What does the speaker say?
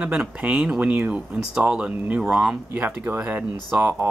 Been a pain when you install a new ROM. You have to go ahead and install